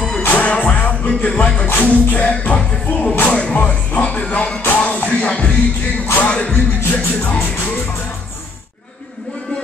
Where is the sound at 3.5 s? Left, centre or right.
Left.